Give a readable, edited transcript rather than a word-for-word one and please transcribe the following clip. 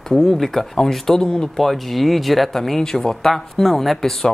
Pública, onde todo mundo pode ir diretamente votar? Não, né, pessoal?